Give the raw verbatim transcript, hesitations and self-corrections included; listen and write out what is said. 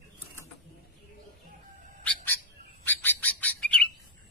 (no speech)